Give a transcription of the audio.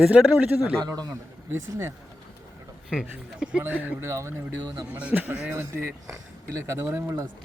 ബേസിലേട്ടനെ വിളിച്ചതില്ലേ? ബേസിലിനെയാ? നമ്മളെ എവിടെയോ, അവൻ എവിടെയോ, നമ്മള് പഴയ മറ്റേ ഇതിലെ കഥ പറയുമ്പോഴുള്ള.